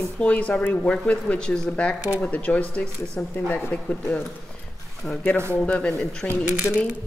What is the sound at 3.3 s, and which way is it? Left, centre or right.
Speech, left.